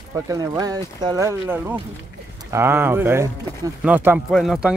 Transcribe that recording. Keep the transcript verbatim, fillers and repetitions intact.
Para que le vayan a instalar la luz. Ah, ok. No están, pues, no están.